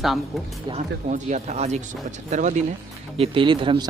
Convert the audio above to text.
शाम को यहाँ पे पहुँच गया था। आज 175वां दिन है। ये तेली धर्मशाला।